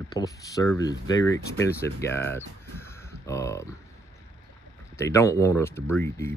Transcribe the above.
The Postal Service is very expensive, guys. They don't want us to breed these.